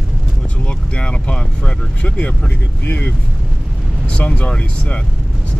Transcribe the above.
which look down upon Frederick. Should be a pretty good view. The sun's already set.